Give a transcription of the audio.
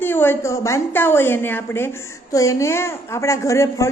હોય તો બાંધતા હોય એને આપણે, તો એને આપણા ઘરે ફળ.